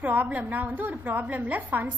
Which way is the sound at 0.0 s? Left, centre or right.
Right.